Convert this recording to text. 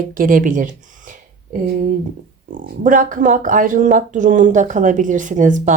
Gelebilir. Bırakmak, ayrılmak durumunda kalabilirsiniz.